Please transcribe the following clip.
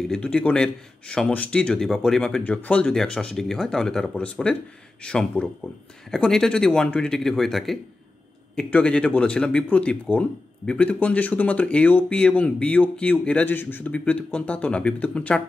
Degree. দুটি কোণের সমষ্টি যদি বা পরিমাপের যোগফল যদি 180 ডিগ্রি হয় তাহলে তারা পরস্পরের সম্পূরক কোণ। এখন এটা যদি 120 ডিগ্রি হয়ে থাকে, একটু আগে যেটা বলেছিলাম বিপ্রতীপ কোণ, বিপ্রতীপ কোণ যে শুধুমাত্র এওপি এবং বিওকিউ এরা যে শুধু বিপ্রতীপ কোণ তা তো না, বিপ্রতীপ কোণ চারটা।